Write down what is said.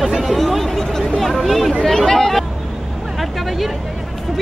Al caballero.